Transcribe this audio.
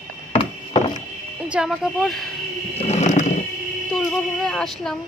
জামা কাপড় তুলবো ভেবে আসলাম।